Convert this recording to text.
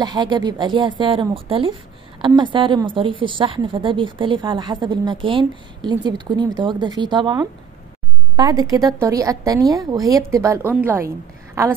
حاجة بيبقى ليها سعر مختلف. اما سعر مصاريف الشحن فده بيختلف على حسب المكان اللي انت بتكوني متواجدة فيه طبعا. بعد كده الطريقة التانية وهي بتبقى الاونلاين. على.